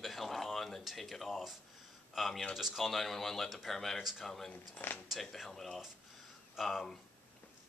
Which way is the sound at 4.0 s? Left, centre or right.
Centre.